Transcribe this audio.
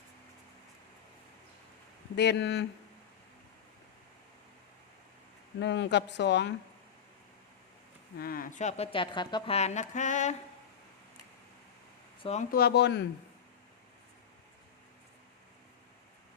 เด่น 1กับ2ชอบก็จัดขัดก็ผ่านนะคะ สองตัวบน